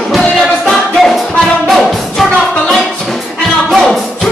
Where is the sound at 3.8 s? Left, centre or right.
Centre.